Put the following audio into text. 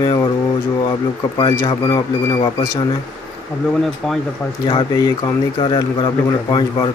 और वो जो आप लोग का फाइल जहाँ बना आप लोगों ने वापस जाना है। आप लोगों ने 5 दफ़ा यहाँ पे ये काम नहीं कर रहा है, मगर आप लोगों ने 5 बार।